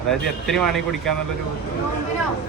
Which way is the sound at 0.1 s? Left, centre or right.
Centre.